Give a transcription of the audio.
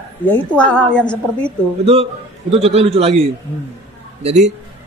Ya itu hal-hal yang seperti itu. Itu contohnya lucu lagi. Jadi